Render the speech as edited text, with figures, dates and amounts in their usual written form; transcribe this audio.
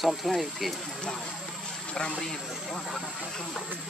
សំថ្លៃគេ5រៀល។